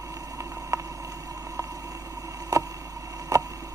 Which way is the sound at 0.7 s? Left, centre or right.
Right.